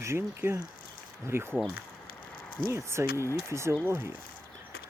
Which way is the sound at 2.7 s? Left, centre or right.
Right.